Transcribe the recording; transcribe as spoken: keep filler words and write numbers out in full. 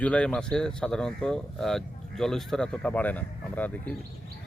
জুলাই মাসে সাধারণত আহ, জলস্তর এতটা বাড়ে না, আমরা দেখি।